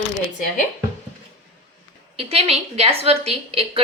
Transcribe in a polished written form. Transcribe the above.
घ्यायचे आहे. इथे मी गॅसवरती एक